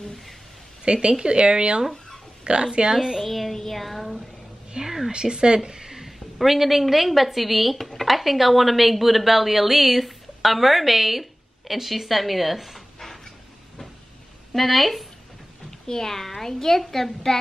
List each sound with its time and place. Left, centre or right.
0.8 s speech: right
2.9 s a woman's voice: centre
3.3 s child singing: centre
4.7 s a sound: right
5.1 s speech: right
6.0 s a woman's voice: centre
13.0 s a sound: centre
14.5 s a woman's voice: centre
15.9 s a child's voice: centre